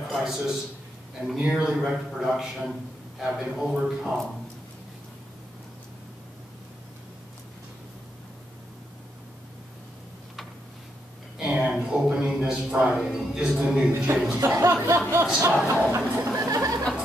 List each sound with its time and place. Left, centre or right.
0.1 s a man's voice: centre
11.3 s a sound: centre
13.0 s a man's voice: centre
14.4 s speech: right
15.5 s a man's voice: centre
16.3 s a sound: right